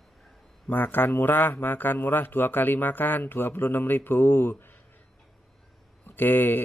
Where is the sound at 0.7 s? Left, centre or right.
Left.